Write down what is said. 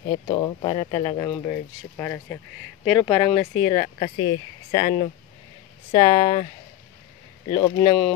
Ito, para talagang birds. Para siya. Pero parang nasira kasi sa ano, sa loob ng